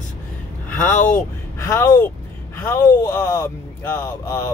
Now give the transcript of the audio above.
How